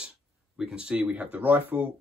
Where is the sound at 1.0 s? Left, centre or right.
Right.